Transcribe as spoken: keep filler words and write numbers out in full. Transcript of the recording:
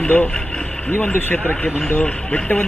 ಈ ಒಂದು ಕ್ಷೇತ್ರಕ್ಕೆ ಬಂದು ಬೆಟ್ಟವನ್ನು.